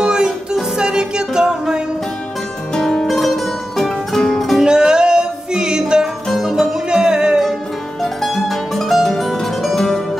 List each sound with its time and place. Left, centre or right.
0.0 s music: centre
2.8 s music: centre
4.6 s music: centre
6.2 s music: centre
6.9 s music: centre
8.0 s music: centre